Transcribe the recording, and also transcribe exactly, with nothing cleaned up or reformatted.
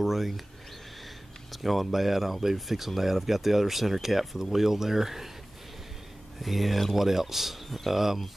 Ring. It's gone bad. I'll be fixing that. I've got the other center cap for the wheel there. And what else? Um,